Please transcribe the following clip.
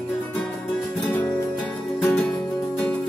(no speech)